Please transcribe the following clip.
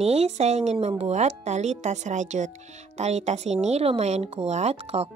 Ini saya ingin membuat tali tas rajut. Tali tas ini lumayan kuat, kokoh.